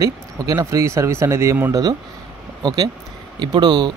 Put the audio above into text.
ఓకేనా? Free service అనేది ఏముండదు. ఓకే, ఇప్పుడు.